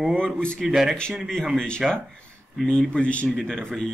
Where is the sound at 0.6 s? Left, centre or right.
Centre.